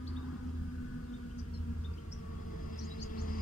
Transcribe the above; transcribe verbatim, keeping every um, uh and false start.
(no speech)